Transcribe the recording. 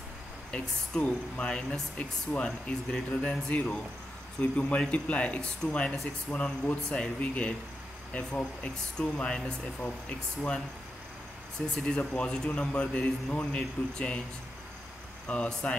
X2 minus x1 is greater than 0. So if you multiply x2 minus x1 on both sides, we get f of x2 minus f of x1. Since it is a positive number, there is no need to change sign.